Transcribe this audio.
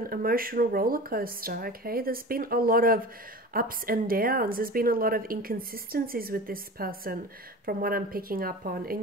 Emotional roller coaster, okay? There's been a lot of ups and downs. There's been a lot of inconsistencies with this person from what I'm picking up on. And